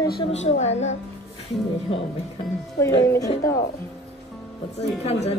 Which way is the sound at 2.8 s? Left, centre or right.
Centre.